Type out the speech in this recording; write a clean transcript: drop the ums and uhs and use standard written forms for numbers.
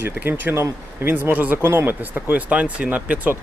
Таким чином він зможе зекономити з такої станції на 500.